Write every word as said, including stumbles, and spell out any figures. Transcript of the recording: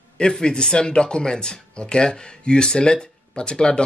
If it's the same document, okay, you select particular document.